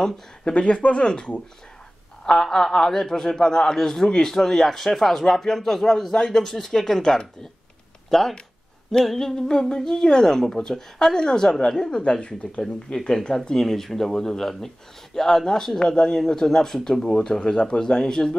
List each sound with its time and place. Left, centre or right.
0.5 s speech: left
2.4 s speech: centre
8.1 s speech: centre
12.0 s speech: left
12.6 s speech: centre
16.4 s speech: centre